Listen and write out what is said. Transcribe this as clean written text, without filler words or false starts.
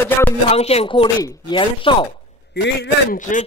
浙江余杭县酷吏严寿于任职。